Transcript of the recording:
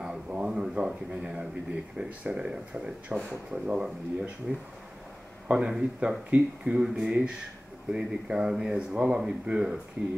Van, hogy valaki menjen el vidékre és szereljen fel egy csapot, vagy valami ilyesmi, hanem itt a kiküldés, prédikálni, ez valamiből ki.